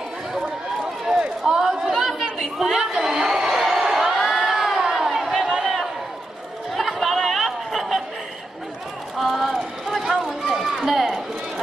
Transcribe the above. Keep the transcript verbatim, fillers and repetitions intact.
아, 고등학생도 있어요? 고등학생이요? 아, 네, 맞아요. 말아요? 아, 그러면 다음 문제. 네.